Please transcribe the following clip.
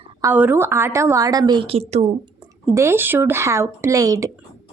ಅವರು ಆಟವಾಡಬೇಕಿತ್ತು. They should have played.